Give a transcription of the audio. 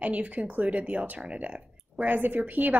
and you've concluded the alternative. Whereas if your p-value